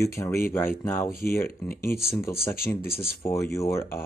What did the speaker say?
You can read right now here in each single section. This is for your